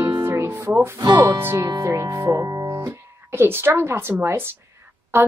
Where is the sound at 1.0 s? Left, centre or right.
Right.